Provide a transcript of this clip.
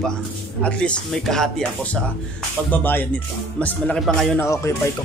Pa. At least may kahati ako sa pagbabayad nito. Mas malaki pa ngayon na occupy ko.